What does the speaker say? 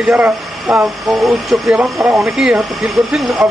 যারা উচ্চ ক্রিয়াবান তারা অনেকেই হয়তো ফিল করছেন।